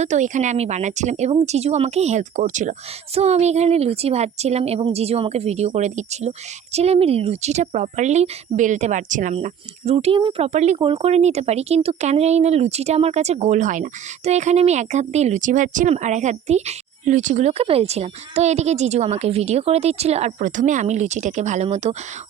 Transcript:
তো এখানে আমি বানাচ্ছিলাম এবং জিজু আমাকে হেল্প করছিল। সো আমি এখানে লুচি ভাজছিলাম এবং জিজু আমাকে ভিডিও করে দিচ্ছিলো। অ্যাকচুয়ালি আমি লুচিটা প্রপারলি বেলতে পারছিলাম না। রুটি আমি প্রপারলি গোল করে নিতে পারি, কিন্তু কেন জানি না লুচিটা আমার কাছে গোল হয় না। তো এখানে আমি এক হাত দিয়ে লুচি ভাজছিলাম আর এক হাত দিয়ে লুচিগুলোকে বেলছিলাম। তো এদিকে জিজু আমাকে ভিডিও করে দিচ্ছিলো। আর প্রথমে আমি লুচিটাকে ভালো মতো